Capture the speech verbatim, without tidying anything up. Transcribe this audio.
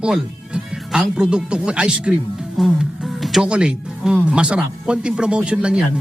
Ang produkto ko, ice cream, Mm. chocolate, masarap. Konting promotion lang yan.